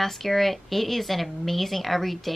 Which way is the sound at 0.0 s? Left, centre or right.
Centre.